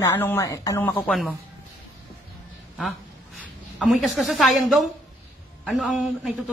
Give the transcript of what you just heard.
Anong makukuhan mo? Ha? Amoy kaskas sa sayang dong? Ano ang naitutulong?